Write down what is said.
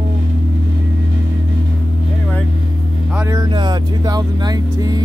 Anyway, out here in 2019.